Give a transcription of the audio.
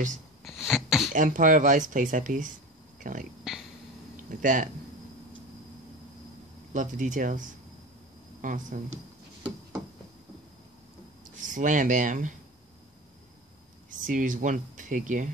The Empire of Ice playset piece. Kind of like that. Love the details. Awesome. Slam Bam. Series 1 figure.